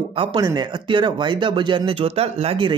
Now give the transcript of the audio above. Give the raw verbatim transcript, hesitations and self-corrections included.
આપણને અત્યારે વાયદા બજારને જોતા લાગી રહ્યું.